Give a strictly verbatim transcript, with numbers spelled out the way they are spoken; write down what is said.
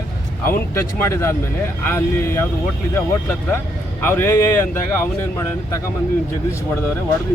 ಅವ್ನು ಟಚ್ ಮಾಡಿದಾದ್ಮೇಲೆ ಅಲ್ಲಿ ಯಾವುದು ಹೋಟ್ಲಿದೆ, ಹೋಟ್ಲ್ ಹತ್ರ ಅವ್ರು ಏ ಏ ಅಂದಾಗ ಅವನೇನು ಮಾಡ್ಯಾನ, ತಗೊಂಬಂದು ಇವ್ನು ಜಗದೀಶ್ ಹೊಡೆದವ್ರೆ, ಹೊಡೆದು.